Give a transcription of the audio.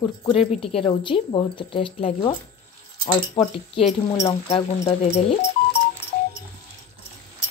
କୁରକୁରେ ବି ଟିକେ ରହୁଛି, ବହୁତ ଟେଷ୍ଟ ଲାଗିବ। ଅଳ୍ପ ଟିକିଏ ଏଠି ମୁଁ ଲଙ୍କା ଗୁଣ୍ଡ ଦେଇଦେଲି।